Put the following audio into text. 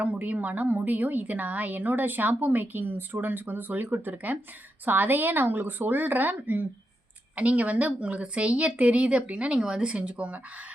முடியுமானா முடியும். இது நான் என்னோடய ஷாம்பு மேக்கிங் ஸ்டூடெண்ட்ஸ்க்கு வந்து சொல்லிக் கொடுத்துருக்கேன். ஸோ அதையே நான் உங்களுக்கு சொல்கிறேன். நீங்கள் வந்து உங்களுக்கு செய்ய தெரியுது அப்படின்னா நீங்கள் வந்து செஞ்சுக்கோங்க.